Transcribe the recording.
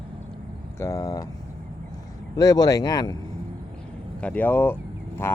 ก็ เลยบ่ได้งาน ก็เดี๋ยว